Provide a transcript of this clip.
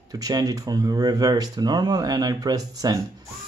to change it from reverse to normal, and I pressed send.